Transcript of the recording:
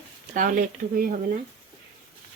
তাহলে একটুকুই হবে না।